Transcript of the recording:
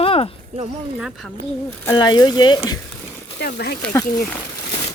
หน่อม่อมน้ำผำบุ้ง อะไรเยอะแยะ จะไปให้ไก่กินไง